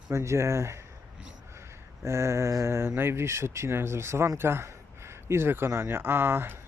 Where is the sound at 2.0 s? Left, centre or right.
Right.